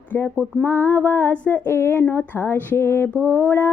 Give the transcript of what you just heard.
ચિત્રકૂટમાં વાસ એનો થાશે ભોળા.